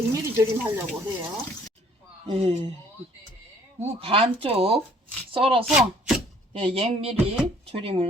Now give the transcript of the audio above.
100mm 조림 하려고 해요. 예, 무 반쪽 썰어서 예, 100mm 조림을.